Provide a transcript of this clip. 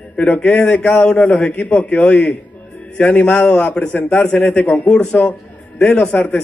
Pero que es de cada uno de los equipos que hoy se ha animado a presentarse en este concurso de los artesanos.